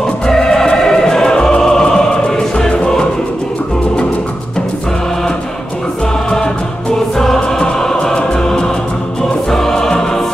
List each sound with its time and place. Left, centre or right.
0.0 s music: centre
7.2 s music: centre